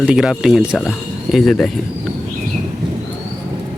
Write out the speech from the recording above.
গ্রাফটিংয়ের চারা, এই যে দেখেন।